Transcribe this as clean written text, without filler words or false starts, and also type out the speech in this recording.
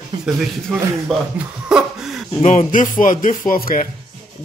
Ça fait qu'une fois qu'il me bat. Non, deux fois, frère.